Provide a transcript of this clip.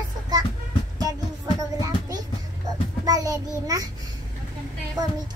Suka jadi fotografi, balerina, pemikir.